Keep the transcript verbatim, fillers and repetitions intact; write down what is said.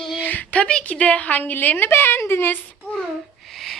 Tabii ki de hangilerini beğendiniz? Bunu.